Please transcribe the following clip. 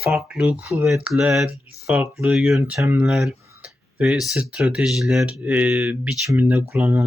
Farklı kuvvetler, farklı yöntemler ve stratejiler biçiminde kullanılan.